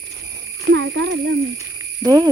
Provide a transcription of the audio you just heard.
മഴക്കാറല്ല അമ്മേ. ദേ.